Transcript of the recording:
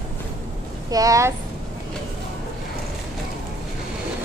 Yes.